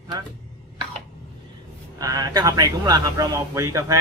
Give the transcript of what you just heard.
Đó. Cái hộp này cũng là hộp R1 vị cà phê.